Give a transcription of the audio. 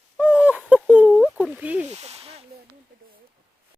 โอ้โหคุณพี่ เรือนู่นไปดู